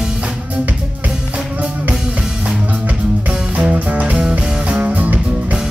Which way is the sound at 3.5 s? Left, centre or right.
Right.